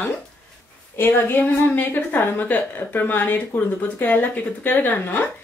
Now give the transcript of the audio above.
ඒ වගේම මම මේකට තරමක ප්‍රමාණයට කුරුඳු පොතු කෑල්ලක් එකතු කරගන්නවා.